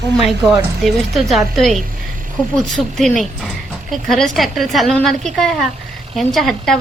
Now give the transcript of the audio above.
Oh my God, Devesh तो जातोय खूप उत्सुकतेने. काय खरंच ट्रॅक्टर चालवणार की काय हा? यांच्या हट्टा.